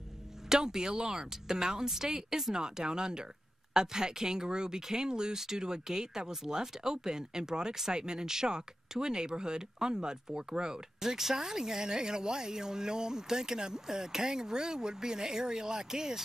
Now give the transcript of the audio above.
Don't be alarmed. The mountain state is not down under. A pet kangaroo became loose due to a gate that was left open and brought excitement and shock to a neighborhood on Mudfork Road. It's exciting in a way, you know, thinking a kangaroo would be in an area like this.